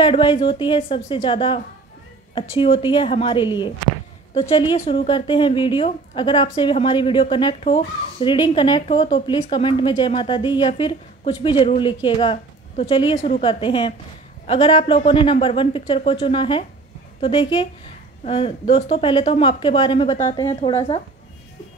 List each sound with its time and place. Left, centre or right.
0.0 s a woman's voice: centre